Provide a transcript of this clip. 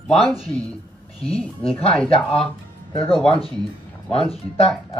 往起提，你看一下啊，这肉往起带啊。